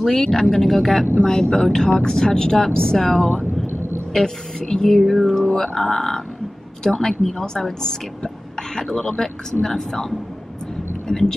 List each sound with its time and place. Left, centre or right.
0.0 s speech: centre
5.6 s speech: centre